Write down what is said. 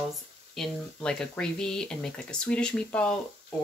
In like a gravy and make like a Swedish meatball.